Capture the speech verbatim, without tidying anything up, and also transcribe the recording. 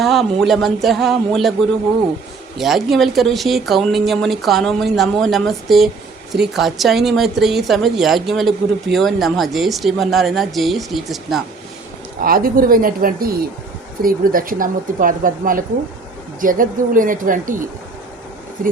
మూలమంత్ర మూలగురు యాజ్ఞవల్క్య ఋషి కౌండిన్యముని కానోముని నమో నమస్తే. శ్రీ కాత్యాయని మైత్రేయి సమేత యాజ్ఞవల్క్య గురుభ్యో నమః. జై శ్రీమన్నారాయణ, జై శ్రీకృష్ణ. ఆది గురువైనటువంటి శ్రీ గురు దక్షిణామూర్తి పాదపద్మాలకు, జగద్గురువులైనటువంటి శ్రీ.